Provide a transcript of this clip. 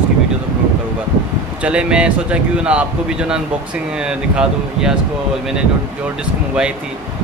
उसकी video upload करूँगा। चले मैं सोचा क्यों ना आपको भी जो ना अनबॉक्सिंग दिखा दूँ, या इसको मैंने जो डिस्क मंगवाई थी।